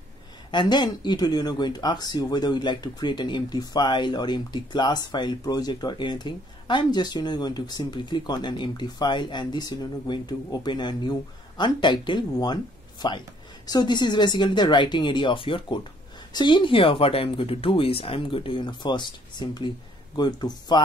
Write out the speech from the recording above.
And then it will going to ask you whether you'd like to create an empty file or empty class file, project or anything. I'm just going to simply click on an empty file, and this will going to open a new untitled one file. So this is basically the writing area of your code. So in here what I'm going to do is I'm going to first simply go to file.